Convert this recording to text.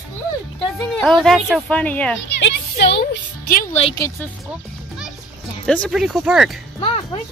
Look, doesn't it? Oh, that's so funny, yeah. It's so still like it's a sculpture. This is a pretty cool park. Mom,